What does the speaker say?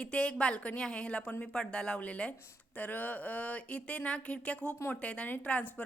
इथे एक बाल्कनी आहे, ह्याला पण मी पडदा लावलेला आहे. तर इथे ना खिडक्या खूप मोठ्या आहेत आणि ट्रान्सफर.